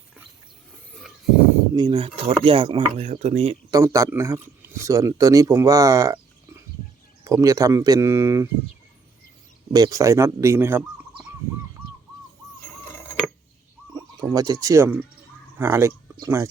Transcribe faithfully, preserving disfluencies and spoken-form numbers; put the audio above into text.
นี่นะถอดยากมากเลยครับ ตัวนี้ต้องตัดนะครับ ส่วนตัวนี้ผมว่า ผมจะทำเป็น แบบใส่น็อตดีไหมครับ ผมว่าจะเชื่อม หาเหล็กมา